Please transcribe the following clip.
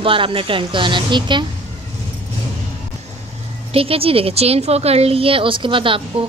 बार आपने टर्न करना है, ठीक है। ठीक है जी, देखिए चेन 4 कर ली है। उसके बाद आपको